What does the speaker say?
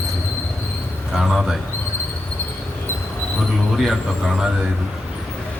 കാണാതായി. ഒരു ലോറിയാട്ടോ കാണാതായത്.